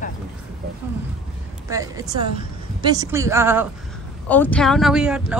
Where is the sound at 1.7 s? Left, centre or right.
Centre.